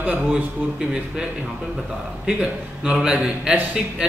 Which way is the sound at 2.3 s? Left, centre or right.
Centre.